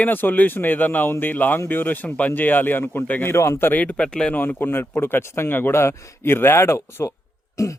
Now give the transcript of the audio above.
Solution ఏదన్నా ఉంది, long duration పనిచేయాలి అనుకుంటే, మీరు అంత రేటు పెట్టలేను అనుకున్నప్పుడు ఖచ్చితంగా కూడా ఈ రాడో సో.